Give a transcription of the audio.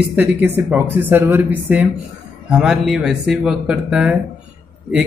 इस तरीके से प्रॉक्सी सर्वर भी सेम हमारे लिए वैसे ही वर्क करता है। एक।